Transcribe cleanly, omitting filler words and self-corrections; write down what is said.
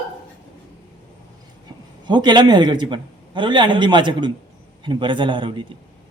हो, केला मी हलगर्जीपणा. हरवली आनंदी माझ्याकडून आणि बरं झालं हरवली ती.